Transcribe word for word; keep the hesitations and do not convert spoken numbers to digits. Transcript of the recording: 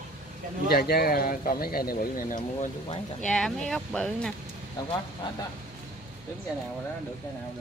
Giờ chứ coi mấy cây này bự này nè mua chú bán cho. Dạ mấy gốc bự nè. Đâu có hết đó. Kiếm cây nào đó được cây nào.